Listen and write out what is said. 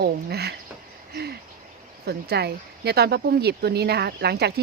งนะ สนใจเนี่ยตอนป้าปุ้มหยิบตัวนี้นะคะ หลังจากที่